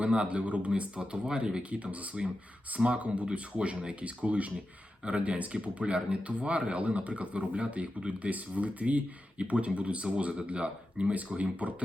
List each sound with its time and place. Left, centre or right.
0.0 s a man's voice: right